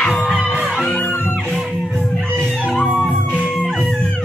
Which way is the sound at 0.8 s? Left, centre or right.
Left.